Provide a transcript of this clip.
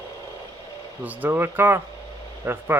Здалека. ФП.